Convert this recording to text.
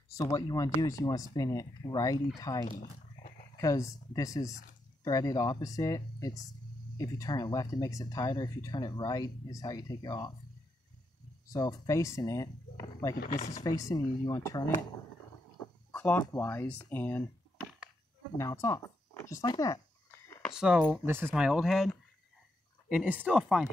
So what you want to do is you want to spin it righty-tighty, because this is threaded opposite. If you turn it left, it makes it tighter. If you turn it right, is how you take it off. So facing it, like if this is facing you, you want to turn it clockwise, and now it's off, just like that. So this is my old head, and it's still a fine